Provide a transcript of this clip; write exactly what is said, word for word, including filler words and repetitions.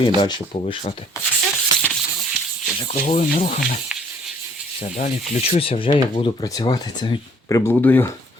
І далі повишати. Вже круговими рухами. Все, далі включуся вже, як буду працювати цією приблудою.